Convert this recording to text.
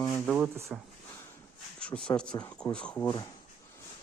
Не дивитися, якщо серце когось хворе.